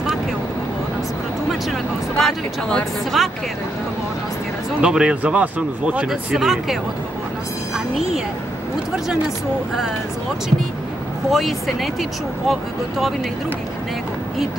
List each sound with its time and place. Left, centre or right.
2.1 s speech: centre
4.8 s speech: centre
6.3 s speech: centre
11.3 s speech: centre